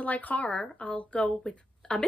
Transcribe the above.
Like horror, I'll go with a